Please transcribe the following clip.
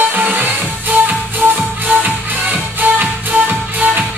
(no speech)